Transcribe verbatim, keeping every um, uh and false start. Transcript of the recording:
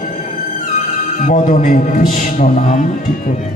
বদনে কৃষ্ণ নামটি করে।